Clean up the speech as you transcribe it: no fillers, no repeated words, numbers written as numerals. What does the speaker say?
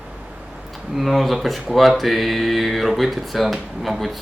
Ну, започаткувати і робити це, мабуть,